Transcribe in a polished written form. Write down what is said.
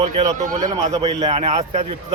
केला, तो बोलले ना माझा बैल नाही आणि आज त्याच व्यक्तीचा.